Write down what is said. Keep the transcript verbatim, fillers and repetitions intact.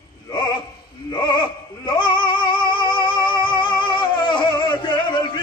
La, la, la, che bel.